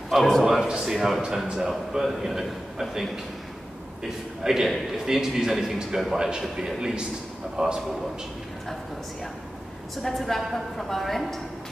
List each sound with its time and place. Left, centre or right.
0.1 s a man's voice: centre
0.5 s a man's voice: centre
4.4 s a man's voice: centre
6.1 s a man's voice: centre
10.0 s a woman's voice: centre